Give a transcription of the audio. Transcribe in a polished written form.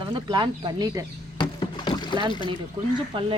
வந்து பிளான் பண்ணிட்டேன். கொஞ்சம் பல்ல.